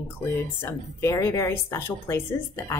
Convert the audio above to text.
Include some very, very special places that I